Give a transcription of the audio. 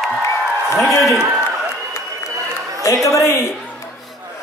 Thank you جی۔ اک واری۔